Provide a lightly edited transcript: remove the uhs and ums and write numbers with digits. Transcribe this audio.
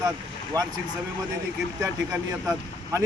वार्षिक सभेमध्ये देखील त्या ठिकाणी येतात आणि.